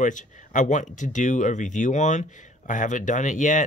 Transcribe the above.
Which I want to do a review on. I haven't done it yet.